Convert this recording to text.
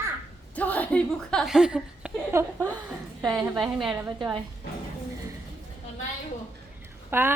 จอยบุค่ะ ไปทางไหนแล้วป้าจอย ตอนไหนผู้ ป้า